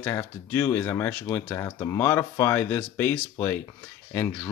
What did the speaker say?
To have to do is I'm actually going to have to modify this base plate and